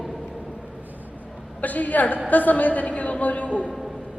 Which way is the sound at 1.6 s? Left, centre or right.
Left.